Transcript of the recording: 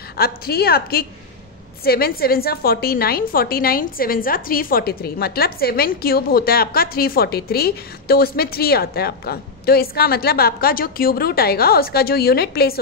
अब 3 आपकी 7 7 ज़ा 49, 49 7 ज़ा 343, मतलब 7 क्यूब होता है आपका 343, तो उसमें 3 आता है आपका। तो इसका मतलब आपका जो क्यूब रूट आएगा उसका जो यूनिट प्लेस।